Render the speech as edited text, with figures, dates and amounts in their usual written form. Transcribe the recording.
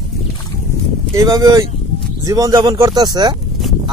এইভাবে ওই জীবন যাপন করতেছে।